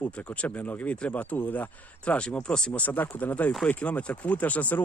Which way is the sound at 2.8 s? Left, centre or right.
Left.